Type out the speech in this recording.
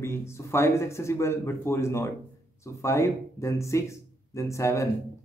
So 5 is accessible but 4 is not. So 5, then 6, then 7.